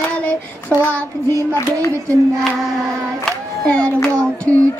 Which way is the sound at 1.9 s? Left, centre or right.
Right.